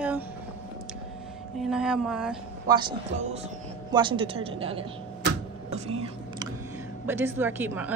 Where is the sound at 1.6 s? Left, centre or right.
Centre.